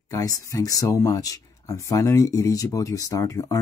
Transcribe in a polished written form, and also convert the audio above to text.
Guys, thanks so much. I'm finally eligible to start to earn.